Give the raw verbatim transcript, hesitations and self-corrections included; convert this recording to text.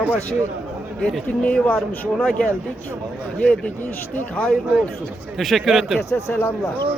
Başı etkinliği varmış, ona geldik. Yedik, içtik, hayırlı olsun. Teşekkür ettim. Herkese selamlar.